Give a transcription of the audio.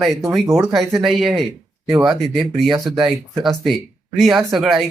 नाही, तुम्ही गोड खायचे नाही आहे. तेव्हा तिथे प्रिया सुद्धा ऐकत असते. प्रिया सगळं ऐकत.